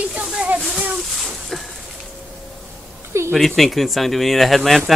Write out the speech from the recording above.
What do you think, Kunsang? Do we need a headlamp down?